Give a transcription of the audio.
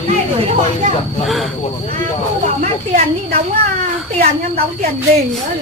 Cô bảo mang tiền đi đóng tiền, em đóng tiền gì nữa.